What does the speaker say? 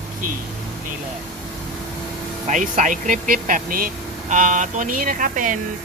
ขี่นี่เลย ใสๆกริบๆแบบนี้ ตัวนี้นะครับเป็น